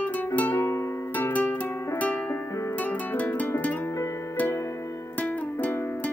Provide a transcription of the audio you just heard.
(no speech)